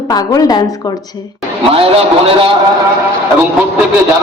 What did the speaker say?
পাগল ডান্স করছে। মায়েরা, বোনেরা এবং প্রত্যেকে যারা।